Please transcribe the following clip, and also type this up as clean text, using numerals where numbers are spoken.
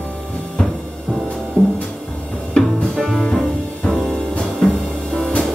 (no speech)